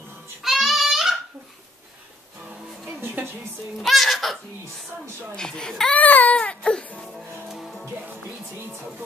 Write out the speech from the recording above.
Introducing BT Sunshine Deal. Get BT Total.